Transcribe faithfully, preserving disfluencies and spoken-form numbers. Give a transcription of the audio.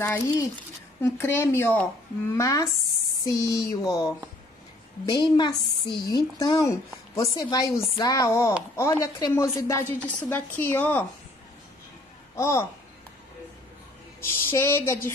Aí, um creme, ó, macio, ó. Bem macio. Então, você vai usar, ó, olha a cremosidade disso daqui, ó. Ó. Chega de